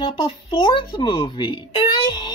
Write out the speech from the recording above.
up a fourth movie. And I